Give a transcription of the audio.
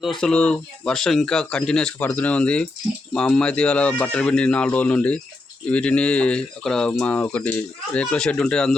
దోస్తులు, వర్షం ఇంకా కంటిన్యూస్గా పడుతూనే ఉంది. మా అమ్మ అయితే ఇవాళ బట్టలు పిండి 4 రోజుల నుండి వీటిని అక్కడ మా ఒకటి రేకుల షెడ్ ఉంటే అందులో.